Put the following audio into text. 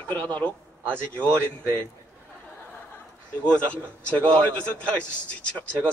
댓글 하나로. 아직 6월인데. 그리고 제가 5월에도 산타가 있을 수도 있죠. 제가.